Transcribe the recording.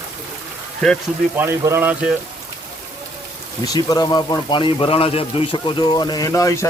ઠેઠ સુધી પાણી ભરાણા છે. વિસીપરામાં પણ પાણી ભરાણા છે, આપ જોઈ શકો છો. અને એના હિસાબે.